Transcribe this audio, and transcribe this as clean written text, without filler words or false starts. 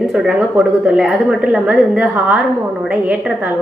சொல்கிறாங்க பொடுகு தொல்லை. அது மட்டும் இல்லாமல் அது வந்து ஹார்மோனோட ஏற்றத்தாழ்வு.